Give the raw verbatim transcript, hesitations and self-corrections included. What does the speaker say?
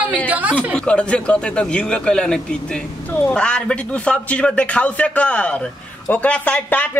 कर्जे कहते तऽ घीवे कैला नहीं पीते। आर बेटी तू सब चीज में देखाउ से कर, ओकरा साइड टाट।